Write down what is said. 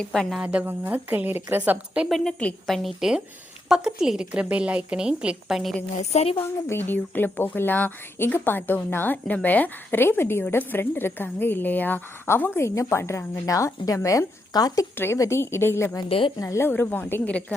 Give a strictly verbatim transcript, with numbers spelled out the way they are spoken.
பண்ணாதவங்க கீழே இருக்கிற சப்ஸ்கிரைப் பட்டனை கிளிக் பண்ணிவிட்டு பக்கத்தில் இருக்கிற பெல் ஐக்கனையும் கிளிக் பண்ணிடுங்க. சரி வாங்க வீடியோக்குள்ளே போகலாம். இங்கே பார்த்தோன்னா நம்ம ரேவதியோட ஃப்ரெண்ட் இருக்காங்க இல்லையா, அவங்க என்ன பண்ணுறாங்கன்னா நம்ம கார்த்திக் ரேவதி இடையில வந்து நல்ல ஒரு பாண்டிங் இருக்குது.